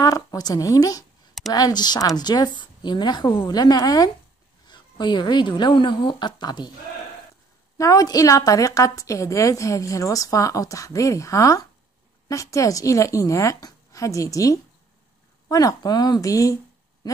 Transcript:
وتنعيمه، يعالج الشعر الجاف، يمنحه لمعان ويعيد لونه الطبيعي. نعود إلى طريقة إعداد هذه الوصفة أو تحضيرها. نحتاج إلى إناء حديدي ونقوم.